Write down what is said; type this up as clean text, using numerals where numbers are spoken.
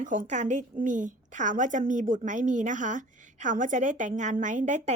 ของการได้มีถามว่าจะมีบุตรไหมมีนะคะ ถามว่าจะได้แต่งงานไหมได้แต่